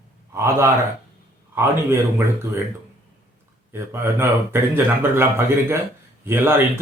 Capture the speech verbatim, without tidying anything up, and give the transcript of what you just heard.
ஆதார ஆணிவேர் உங்களுக்கு வேண்டும். இதை தெரிஞ்ச நண்பர்களெல்லாம் பகிருங்க. எல்லாரும்.